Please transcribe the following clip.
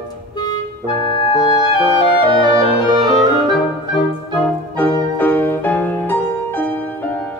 (no speech)